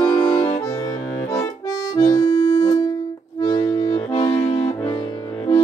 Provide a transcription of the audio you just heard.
(no speech)